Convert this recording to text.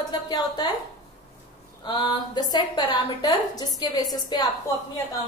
मतलब क्या होता है? The set parameter जिसके बेसिस पे आपको अपनी अकाउंट।